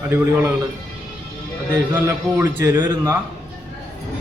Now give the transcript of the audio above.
അടിപൊളി വളകൾ, അത്യാവശ്യം നല്ല പോളിച്ചേല് വരുന്ന.